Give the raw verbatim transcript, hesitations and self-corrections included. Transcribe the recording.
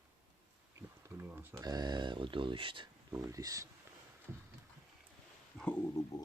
Bak dolu olan zaten. Ee, o dolu işte. Doğru diyorsun. Oğlu bu.